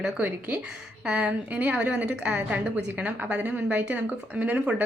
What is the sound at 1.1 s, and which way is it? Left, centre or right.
A woman's voice, centre.